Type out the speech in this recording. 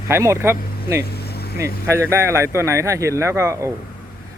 ขายหมดครับ นี่ นี่ใครอยากได้อะไรตัวไหนถ้าเห็นแล้วก็โอ้